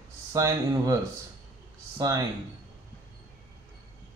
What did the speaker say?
Sine inverse sine.